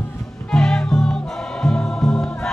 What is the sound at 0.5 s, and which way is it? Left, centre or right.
Music, centre.